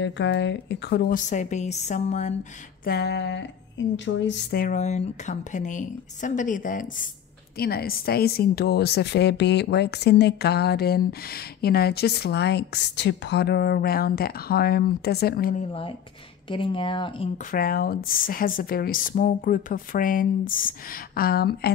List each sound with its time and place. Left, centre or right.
0.0 s a woman's voice: left
2.8 s a woman's voice: left
16.4 s a woman's voice: left
17.5 s a woman's voice: left